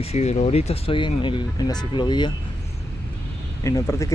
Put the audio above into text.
Isidro. Ahorita estoy en la ciclovía, en la parte que